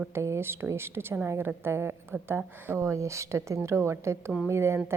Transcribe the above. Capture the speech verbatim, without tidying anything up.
Taste ಎಷ್ಟು ಚೆನ್ನಾಗಿರುತ್ತೆ ಗೊತ್ತಾ? ಎಷ್ಟು ತಿಂದರೂ ಹೊಟ್ಟೆ ತುಂಬಿದೆ ಅಂತ.